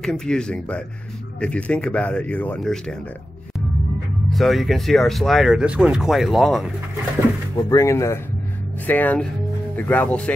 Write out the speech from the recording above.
Confusing, but if you think about it, you'll understand it. So you can see our slider. This one's quite long. We're bringing the sand, the gravel sand.